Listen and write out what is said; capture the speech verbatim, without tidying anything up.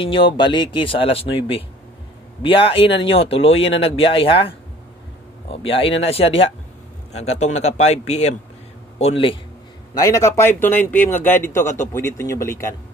Ninyo baliki sa alas nuwebe. Biyain na ninyo, tuloyin na nagbiyahe ha. O, biyain na na siya diha. Ang katong naka five P M only. Naay naka five to nine P M nga guide dito kato pwede ninyo balikan.